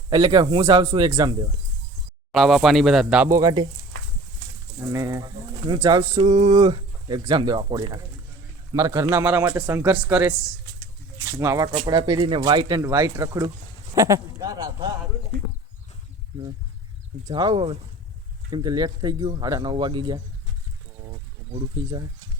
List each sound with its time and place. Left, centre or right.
0.1 s a man's voice: centre
2.3 s speech: centre
4.8 s a man's voice: centre
6.2 s speech: right
6.5 s a man's voice: centre
17.3 s a man's voice: centre
21.7 s speech: centre